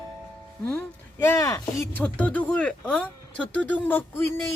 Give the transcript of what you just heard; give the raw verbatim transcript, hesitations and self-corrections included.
응? 야, 이 젖도둑을, 어? 젖도둑 먹고 있네.